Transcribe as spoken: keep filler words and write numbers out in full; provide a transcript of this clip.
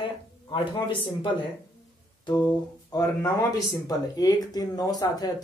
आठवां भी सिंपल है तो, और नौवां भी सिंपल है, एक तीन नौ सात है।